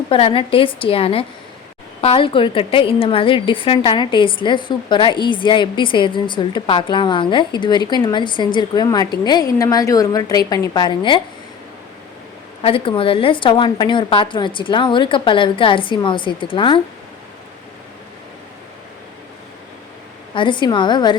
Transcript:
சூப்பரான டேஸ்டியான பால் கொழுக்கட்டை இந்த மாதிரி டிஃப்ரெண்ட்டான டேஸ்ட்டில் சூப்பராக ஈஸியாக எப்படி செய்யுதுன்னு சொல்லிட்டு பார்க்கலாம் வாங்க. இது வரைக்கும் இந்த மாதிரி செஞ்சுருக்கவே மாட்டிங்க. இந்த மாதிரி ஒரு முறை ட்ரை பண்ணி பாருங்கள். அதுக்கு முதல்ல ஸ்டவ் ஆன் பண்ணி ஒரு பாத்திரம் வச்சுக்கலாம். ஒரு கப் அளவுக்கு அரிசி மாவு சேர்த்துக்கலாம். அரிசி மாவை